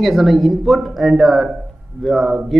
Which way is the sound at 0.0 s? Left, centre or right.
Centre.